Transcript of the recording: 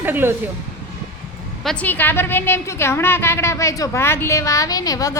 ઢગલો થયો. પછી કાબરબેનને એમ થયું કે હમણાં કાગડાભાઈ જો ભાગ લેવા આવે ને વગર.